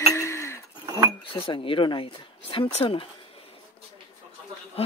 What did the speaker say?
세상에 이런 아이들 3,000원.